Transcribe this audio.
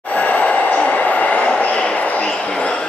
Will be the 11.